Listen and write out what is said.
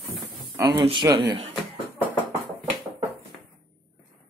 I'm going to show you.